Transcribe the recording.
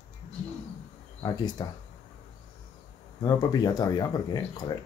Aquí está. No lo puedo pillar todavía, ¿por qué? Joder.